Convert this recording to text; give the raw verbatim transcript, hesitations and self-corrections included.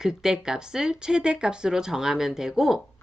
극대값을 최대값으로 정하면 되고.